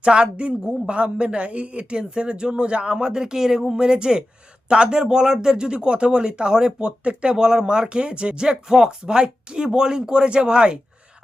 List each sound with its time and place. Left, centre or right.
0.0 s speech: right
6.7 s speech: right